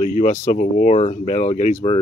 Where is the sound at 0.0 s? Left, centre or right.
Left.